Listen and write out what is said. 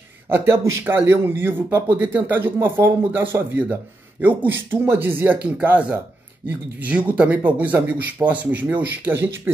Até buscar ler um livro para poder tentar de alguma forma mudar a sua vida. Eu costumo dizer aqui em casa, e digo também para alguns amigos próximos meus, que a gente